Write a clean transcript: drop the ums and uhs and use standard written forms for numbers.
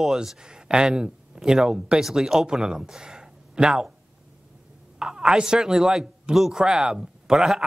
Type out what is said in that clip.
And, you know, basically opening them. Now, I certainly like blue crab, but